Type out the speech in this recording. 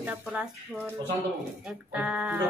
একটা পলাশ ফুল, একটা।